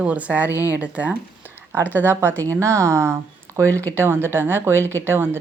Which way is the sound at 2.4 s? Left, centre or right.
Right.